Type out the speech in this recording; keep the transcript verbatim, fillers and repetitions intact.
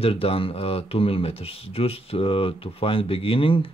Than uh, two millimeters, just uh, to find beginning.